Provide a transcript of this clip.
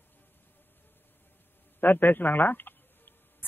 Sir பேசலாங்களா?